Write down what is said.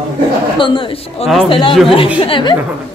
Onur. Onur selam ver. Evet.